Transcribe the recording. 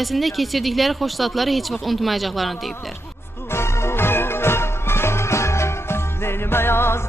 Keçirdikləri xoş saatları heç vaxt unutmayacaqlarını deyiblər.